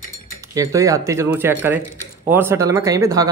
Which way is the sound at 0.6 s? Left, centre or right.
Centre.